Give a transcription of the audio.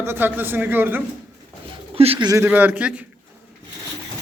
Taklasını gördüm. Kuş güzeli bir erkek.